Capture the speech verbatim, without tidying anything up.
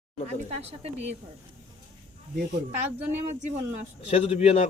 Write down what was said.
আমি তার সাথে বিয়ে করব। বিয়ে করবে। তার জন্য আমার জীবন নষ্ট। সে যদি বিয়ে না।